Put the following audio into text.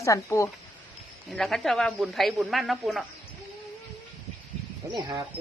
สันปู นี่ล่ะเขาเจ้าว่าบุญไผบุญมันเนาะปูเนาะ ตอนนี้หา